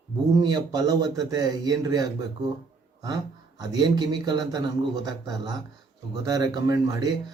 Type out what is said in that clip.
ಭೂಮಿಯ ಫಲವತ್ತತೆ ಏನ್ರಿ ಆಗಬೇಕು? ಹಾಂ, ಅದೇನು ಕೆಮಿಕಲ್ ಅಂತ ನನಗೂ ಗೊತ್ತಾಗ್ತಾ ಇಲ್ಲ. ಸೊ ಗೊತ್ತಾದ್ರೆ ಕಮೆಂಟ್ ಮಾಡಿ.